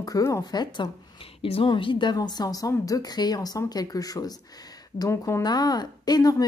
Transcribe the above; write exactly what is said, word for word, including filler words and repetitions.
Qu'eux, en fait, ils ont envie d'avancer ensemble, de créer ensemble quelque chose. Donc on a énormément